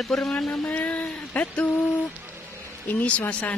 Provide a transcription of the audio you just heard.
Purnama Batu. Ini suasana.